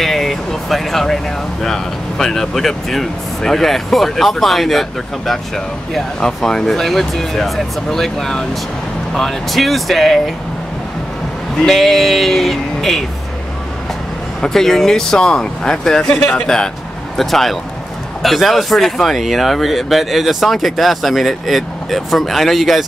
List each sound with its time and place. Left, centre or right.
0.0 s speech: centre
11.6 s speech: centre
14.4 s speech: centre